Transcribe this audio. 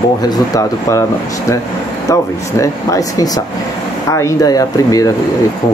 Bom resultado para nós, né? Talvez, né? Mas quem sabe? Ainda é a primeira.